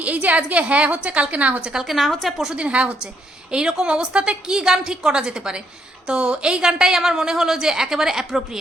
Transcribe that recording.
এই যে আজকে হ্যাঁ হচ্ছে, কালকে না হচ্ছে, কালকে না হচ্ছে, পরশুদিন হ্যাঁ হচ্ছে, এইরকম অবস্থাতে কি গান ঠিক করা যেতে পারে? তো এই গানটাই আমার মনে হলো যে একেবারে অ্যাপ্রোপ্রিয়েট।